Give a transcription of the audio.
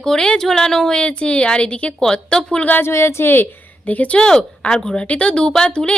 করে ঝোলানো হয়েছে। আর এদিকে কত ফুল গাছ হয়েছে দেখেছো? আর ঘোড়াটি তো দু পা তুলে।